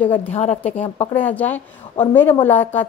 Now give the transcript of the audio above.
जगह ध्यान रखते हैं कि हम पकड़े ना जाएं। और मेरे मुलाकात।